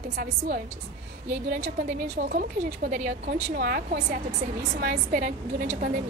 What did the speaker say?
Pensava isso antes. E aí, durante a pandemia, a gente falou como que a gente poderia continuar com esse ato de serviço, mas durante a pandemia.